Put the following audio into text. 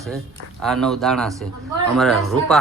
છે. આ 9 દાણા છે. અમારે રૂપા.